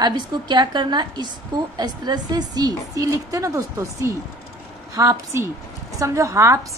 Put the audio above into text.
अब इसको क्या करना, इसको इस तरह से सी लिखते हैं ना दोस्तों, सी हाफ सी समझो, हाफ।